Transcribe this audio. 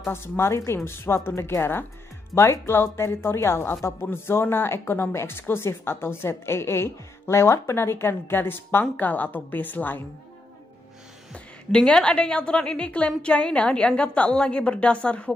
Batas maritim suatu negara, baik laut teritorial ataupun zona ekonomi eksklusif atau ZEE, lewat penarikan garis pangkal atau baseline. Dengan adanya aturan ini, klaim China dianggap tak lagi berdasar hukum.